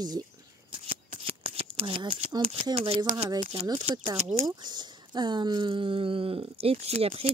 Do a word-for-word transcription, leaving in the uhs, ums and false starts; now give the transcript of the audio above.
Voilà, après on va aller voir avec un autre tarot. Euh, et puis après,